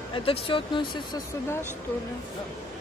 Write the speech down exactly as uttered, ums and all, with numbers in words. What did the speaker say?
Это все относится сюда, что ли?